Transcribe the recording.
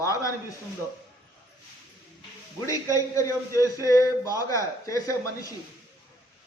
బాధ అనిపిస్తుందో. గుడి కైంకర్యం చేసే బాగా చేసే మనిషి.